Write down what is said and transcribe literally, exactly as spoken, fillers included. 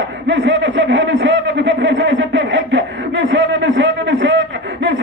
من سامة شبهه، من سامة بتدخل جائزة الحقه، من سامة من سامة من سامة من.